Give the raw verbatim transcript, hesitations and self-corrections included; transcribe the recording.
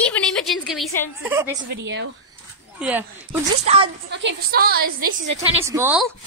Even Imogen's gonna be censored for this video. Yeah. We'll just add. Okay, for starters, this is a tennis ball.